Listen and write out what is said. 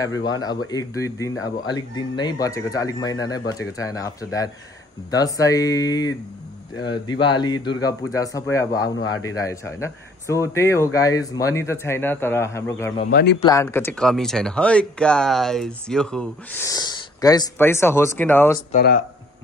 Every one, अब एक दुई दिन, अब अलिक दिन नै बचेको छ, अलिक महिना नै बचेको छ। And after that Dashain, Diwali, Durga Puja सबै अब आउनु आँटिरहेछ, होइन? सो त्यही हो गाइज, मनी त छैन तर हाम्रो घरमा मनी प्लान्टको चाहिँ कमी छैन है गाइज। यो हो गाइज, पैसा होस् कि नहोस् तर।